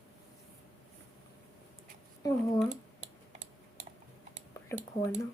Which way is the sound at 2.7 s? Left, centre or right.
Right.